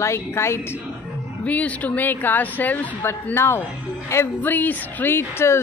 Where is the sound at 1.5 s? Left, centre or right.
Left.